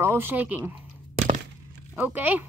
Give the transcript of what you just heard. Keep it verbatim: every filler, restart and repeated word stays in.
All shaking. Okay.